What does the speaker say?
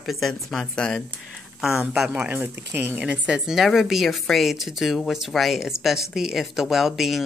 Represents my son, by Martin Luther King. And it says, never be afraid to do what's right, especially if the well-being